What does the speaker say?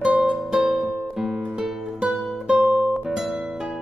(no speech)